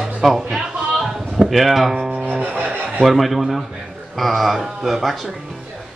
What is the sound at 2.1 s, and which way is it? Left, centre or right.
Music, right.